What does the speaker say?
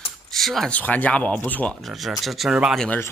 这传家宝不错，这正儿八经的是。